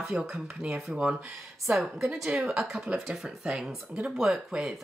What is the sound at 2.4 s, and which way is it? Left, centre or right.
Speech, centre.